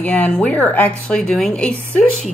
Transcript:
And we're actually doing a sushi